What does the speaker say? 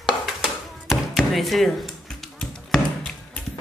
Tui xwb.